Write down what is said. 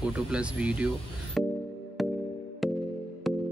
Photo plus video.